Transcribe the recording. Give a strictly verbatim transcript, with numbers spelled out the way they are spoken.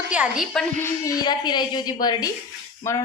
होती आधी, पण ही हिला फिरायची होती बर्डी म्हणून.